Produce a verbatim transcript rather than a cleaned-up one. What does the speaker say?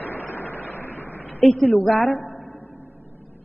Este lugar.